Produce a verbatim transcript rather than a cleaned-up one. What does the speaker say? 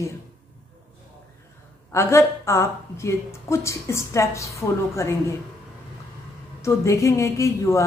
अगर आप ये कुछ स्टेप्स फॉलो करेंगे तो देखेंगे कि यू.